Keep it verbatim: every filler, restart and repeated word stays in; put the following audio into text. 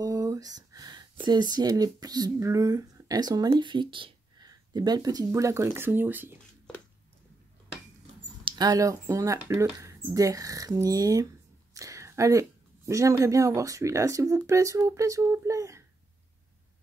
Celle-ci, elle est plus bleue. Elles sont magnifiques. Des belles petites boules à collectionner aussi. Alors, on a le dernier. Allez, j'aimerais bien avoir celui-là, s'il vous plaît, s'il vous plaît, s'il vous plaît.